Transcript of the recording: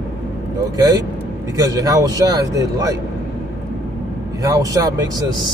Okay? Because Yahawashi is that light. Yahawashi makes us